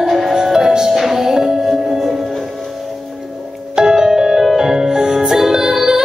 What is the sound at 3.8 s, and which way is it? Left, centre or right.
Music, right.